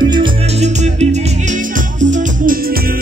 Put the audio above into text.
Ñukanchikpi.